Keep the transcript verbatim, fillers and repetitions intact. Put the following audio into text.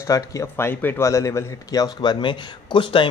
Start किया, five eight वाला level hit किया, उसके बाद में कुछ टाइम।